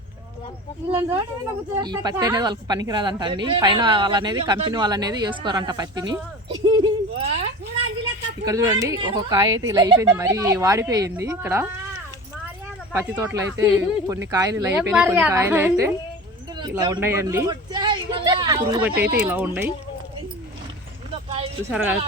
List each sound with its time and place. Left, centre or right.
1.8 s a woman's voice: centre
8.4 s a woman's voice: centre
12.9 s a woman's voice: centre
21.2 s a sound: right
21.7 s speech: centre